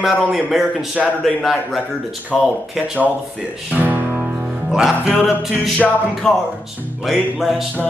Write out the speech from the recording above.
Out on the American Saturday Night record. It's called Catch All the Fish. Well, I filled up two shopping carts late last night.